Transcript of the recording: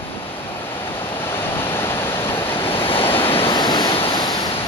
(no speech)